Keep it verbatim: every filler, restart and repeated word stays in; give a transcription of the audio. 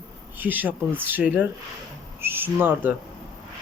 Hiç yapmadığınız şeyler şunlardı.